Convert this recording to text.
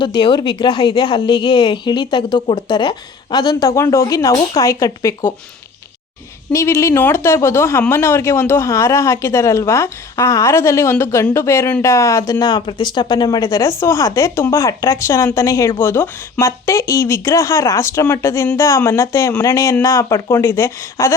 ದೇವ್ರ ವಿಗ್ರಹ ಇದೆ, ಅಲ್ಲಿಗೆ ಇಳಿ ತೆಗೆದು ಕೊಡ್ತಾರೆ. ಅದನ್ನು ತಗೊಂಡೋಗಿ ನಾವು ಕಾಯಿ ಕಟ್ಟಬೇಕು. ನೀವಿಲ್ಲಿ ನೋಡ್ತಾ ಇರ್ಬೋದು, ಅಮ್ಮನವ್ರಿಗೆ ಒಂದು ಹಾರ ಹಾಕಿದಾರಲ್ವಾ, ಆ ಹಾರದಲ್ಲಿ ಒಂದು ಗಂಡು ಬೇರುಂಡ ಅದನ್ನು ಪ್ರತಿಷ್ಠಾಪನೆ ಮಾಡಿದ್ದಾರೆ. ಸೊ ಅದೇ ತುಂಬ ಅಟ್ರಾಕ್ಷನ್ ಅಂತಲೇ ಹೇಳ್ಬೋದು. ಮತ್ತು ಈ ವಿಗ್ರಹ ರಾಷ್ಟ್ರ ಮಟ್ಟದಿಂದ ಮನ್ನಣೆಯನ್ನು ಪಡ್ಕೊಂಡಿದೆ.